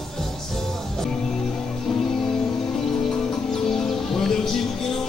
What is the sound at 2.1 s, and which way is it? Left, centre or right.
Music, centre.